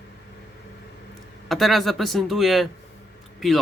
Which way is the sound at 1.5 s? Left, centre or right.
Centre.